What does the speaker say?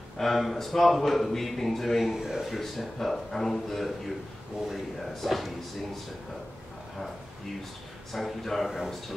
As part of the work that we've been doing through StepUp and all the cities in StepUp have used Sankey diagrams to